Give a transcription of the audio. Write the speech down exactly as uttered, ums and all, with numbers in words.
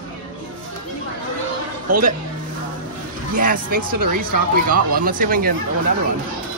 Hold it. Yes, thanks to the restock, we got one. Let's see if we can get another one.